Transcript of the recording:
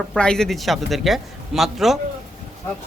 প্রাইসে দিচ্ছি আপনাদেরকে মাত্র।